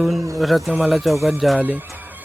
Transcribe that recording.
रत्नमाला चौकात जाले.